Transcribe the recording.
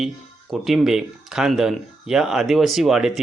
कोटिंबे खांदण या आदिवासी वाड्यातील.